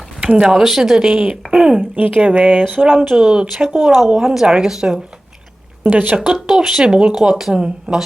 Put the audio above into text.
근데 아저씨들이 이게 왜 술안주 최고라고 한지 알겠어요. 근데 진짜 끝도 없이 먹을 것 같은 맛.